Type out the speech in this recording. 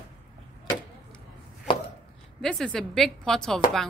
This is a big pot of banku.